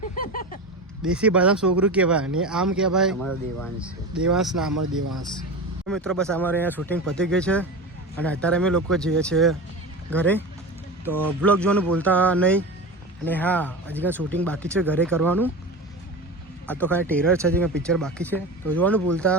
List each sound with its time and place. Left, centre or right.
0.2 s a sound: left
1.0 s speech: centre
5.9 s speech: centre
16.8 s speech: centre